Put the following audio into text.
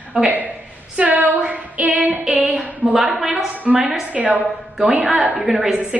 Okay, so in a melodic minor scale, going up, you're gonna raise a